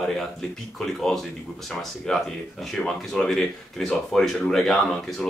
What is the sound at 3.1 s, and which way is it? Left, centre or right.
Speech, centre.